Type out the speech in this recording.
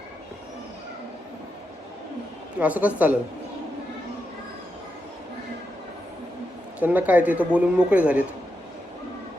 असं कसं चालेल? त्यांना काय, ते तर बोलून मोकळे झालेत.